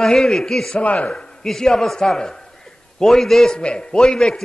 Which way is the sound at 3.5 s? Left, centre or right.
Centre.